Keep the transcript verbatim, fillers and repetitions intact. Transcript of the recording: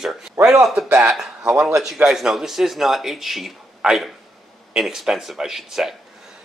Right off the bat, I want to let you guys know this is not a cheap item. Inexpensive, I should say.